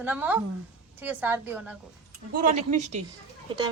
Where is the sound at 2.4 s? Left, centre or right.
Centre.